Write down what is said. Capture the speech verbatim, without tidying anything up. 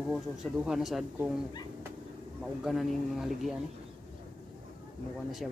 So sa duha na sad kung mauga na ning mga haligian ni. Muka na siya.